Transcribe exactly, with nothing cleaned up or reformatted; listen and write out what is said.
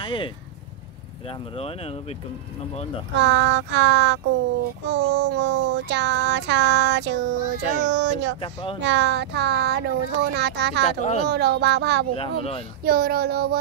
ទេរះមួយរយណាវិតកំបងប្អូនត កខគូខងចឆជឺជញ ចាប់បង ណាថាដូធូណាតាថាធូដូបាបាបុ រះមួយរយ យរលវ។